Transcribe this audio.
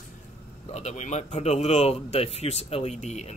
Although we might put a little diffuse LED in.